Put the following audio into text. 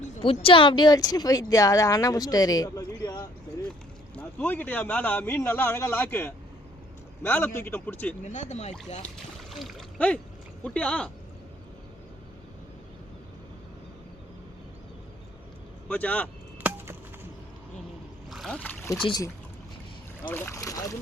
புச்சம் அப்படியே வச்சுன்னு போயிடுது. அதை அண்ணா புடிச்சிட்டாரு. வீடியோ சரி, நான் தூக்கிட்டேன் மேல. மீன் நல்லா அழகா லாக்கு மேல தூக்கிட்டேன் புடிச்சு. ஏய் குட்டியா போச்சா? புடிச்சிச்சு. அவ்வளவுதான்.